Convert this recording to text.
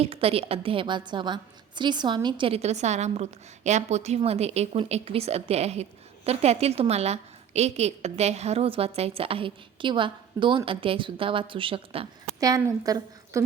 एक तरी अध्याय वाचावा. श्री स्वामी चरित्र सारामृत या पोथीमध्ये एकूण 21 अध्याय आहेत. तर त्यातील तुम्हाला एक एक अध्याय हा रोज वाचायचा आहे किंवा 2 अध्यायसुद्धा वाचू शकता. त्यानंतर तुम्ही.